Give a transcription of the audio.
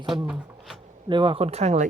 เรียกว่าค่อนข้างละ